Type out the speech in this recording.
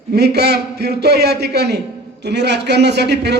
मी का फिरतोय या ठिकाणी? तुम्ही राजकारणासाठी फिरत.